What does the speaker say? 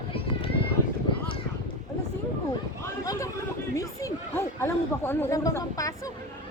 Alas 5. Ang aga mo naman gumising. Ay, alam mo ba kung anong oras Wala ba mang pasok?